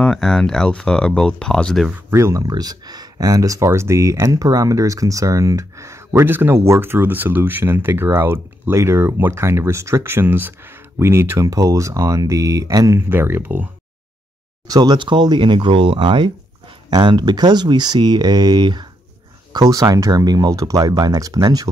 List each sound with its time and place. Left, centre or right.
0.0 s speech: centre
2.0 s speech: right
4.4 s speech: right
6.2 s speech: right
11.3 s speech: right
13.1 s speech: right
14.7 s speech: right
19.5 s speech: right
20.9 s speech: right